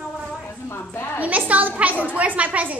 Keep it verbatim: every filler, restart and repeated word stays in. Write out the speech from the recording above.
You missed all the presents. Where's my present?